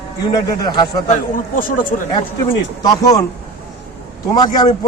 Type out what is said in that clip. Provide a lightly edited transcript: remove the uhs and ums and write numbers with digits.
ইউনাইটেডের হাসপাতালে। প্রশ্নটা ছোড়েন। একটা মিনিট। তখন তোমাকে আমি।